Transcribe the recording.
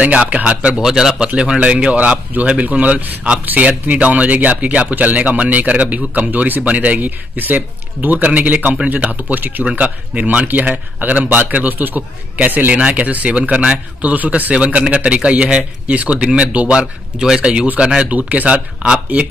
आपके हाथ पर बहुत ज़्यादा पतले होने लगेंगे और आप जो है बिल्कुल मतलब आप सेहत इतनी डाउन हो जाएगी आपकी कि आपको चलने का मन नहीं करेगा, बिल्कुल कमजोरी सी बनी रहेगी। जिससे दूर करने के लिए कंपनी जो धातु पौष्टिक चूर्ण का निर्माण किया है। अगर हम बात करें दोस्तों इसको कैसे लेना है, कैसे सेवन करना है, तो दोस्तों इसका सेवन करने का तरीका यह है कि इसको दिन में 2 बार जो है इसका यूज करना है दूध के साथ। आप एक